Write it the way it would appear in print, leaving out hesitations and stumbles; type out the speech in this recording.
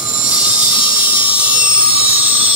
(no speech)